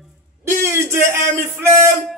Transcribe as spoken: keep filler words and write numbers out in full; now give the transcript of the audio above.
D J Emmy Flame.